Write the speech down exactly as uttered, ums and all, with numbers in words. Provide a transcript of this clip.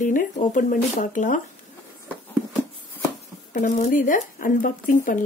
அப்படின்னு ஓப்பன் பண்ணி பார்க்கலாம். இப்போ நம்ம வந்து இதை அன்பாக்சிங் பண்ணலாம்.